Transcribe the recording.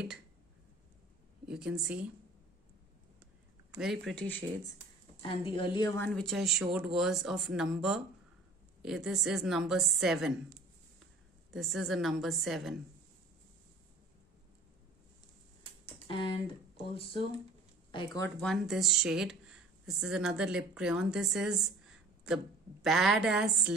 You can see very pretty shades. And the earlier one which I showed was of number, this is number 7. This is a number 7. And also I got one this shade. This is another lip crayon. This is the Badass.